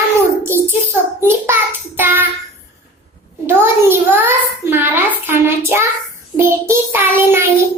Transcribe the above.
मूर्तीची स्वप्नी पाहत होता. 2 दिवस महाराज खानाच्या भेटीस आले नाही.